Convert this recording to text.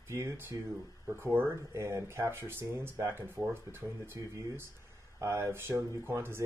view to record and capture scenes back and forth between the two views. I've shown you